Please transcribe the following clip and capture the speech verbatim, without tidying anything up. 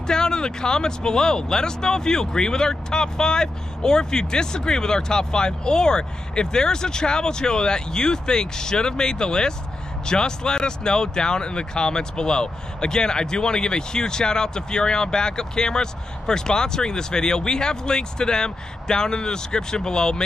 Down in the comments below, let us know if you agree with our top five or if you disagree with our top five, or if there is a travel trailer that you think should have made the list, just let us know down in the comments below. Again, I do want to give a huge shout out to Furrion Backup Cameras for sponsoring this video. We have links to them down in the description below.